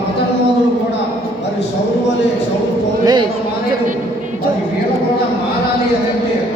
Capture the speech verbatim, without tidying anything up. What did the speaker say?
మతోన్మాదులు కూడా మరి సౌలు వలె సౌలు పౌలు ఎలా మారాడు, మరి వీళ్ళు కూడా మారాలి అని అంటే.